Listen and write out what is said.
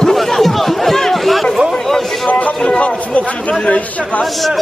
욕하고 주먹질들이네.